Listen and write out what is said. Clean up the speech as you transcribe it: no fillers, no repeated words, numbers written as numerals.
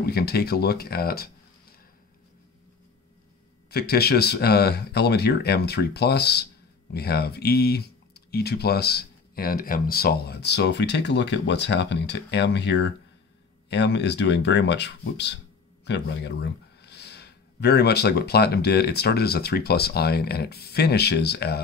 We can take a look at fictitious element here, M3 plus. We have E, E2 plus, and M solid. So if we take a look at what's happening to M here, M is doing very much, whoops, I'm running out of room, very much like what platinum did. It started as a 3 plus ion and it finishes